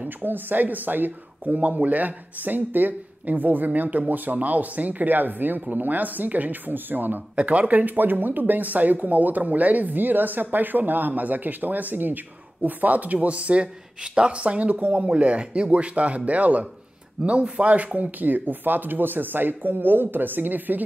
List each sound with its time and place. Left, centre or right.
0.2 s speech: right
7.3 s speech: right